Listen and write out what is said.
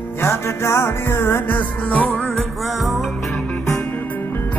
Yonder down here in this lonely ground.